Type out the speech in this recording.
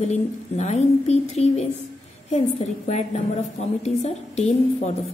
In 9P3 ways. Hence, the required number of committees are 10 for the